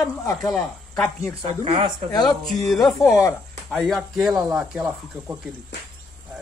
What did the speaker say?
Aquela capinha que sai do milho, ela tira fora. Aí aquela lá, que ela fica com aquele.